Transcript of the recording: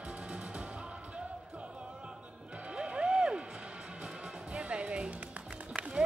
Woohoo! Yeah, baby.